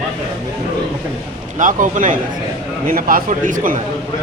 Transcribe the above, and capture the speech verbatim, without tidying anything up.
Lock open అయింది sir. నిన్న password తీసుకున్నారు.